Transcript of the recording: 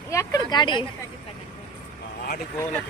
ఎక్కడ గాడి? ఆడికి పోవాలి.